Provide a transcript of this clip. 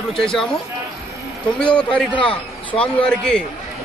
చేశాము. 9వ తారీఖున స్వామివారికి